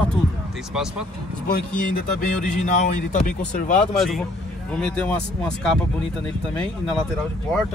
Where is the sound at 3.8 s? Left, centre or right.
Centre.